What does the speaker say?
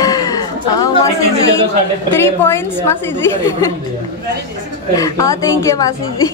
Oh, Masi G. 3 points, Masi G. Oh, thank you, Masi G.